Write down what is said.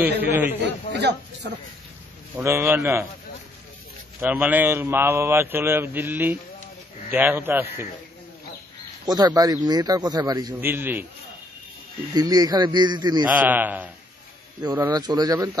Accident হয়েছে, ওটা ব্যাপার না। তার মানে ওর মা বাবা চলে যাবে দিল্লি, দেখা করতে আসছিল। কোথায় বাড়ি মেয়েটার? কোথায় বাড়ি ছিল? দিল্লি। দিল্লি, এখানে বিয়ে দিতে নিয়ে এসেছিল। হ্যাঁ। যে ওনারা চলে যাবেন।